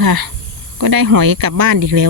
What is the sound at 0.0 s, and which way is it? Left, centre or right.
Speech, right.